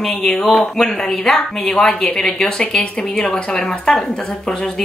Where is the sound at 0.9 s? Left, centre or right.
Left.